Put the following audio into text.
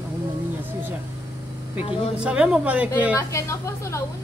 A una niña así, o sea, pequeñita. Sabemos para de que... Pero más que no fue solo a una.